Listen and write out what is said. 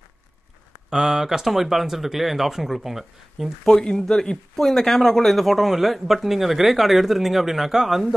Custom white balance இருக்கு இல்லையா, இந்த ஆப்ஷன் கொடுப்போங்க. இப்போ இந்த கேமராக்குள்ள எந்த ஃபோட்டோவும் இல்லை. பட் நீங்கள் அந்த கிரே கார்டை எடுத்துருந்தீங்க அப்படின்னாக்கா அந்த